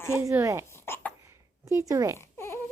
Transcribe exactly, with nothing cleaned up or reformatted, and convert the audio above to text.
재수해. 재수해.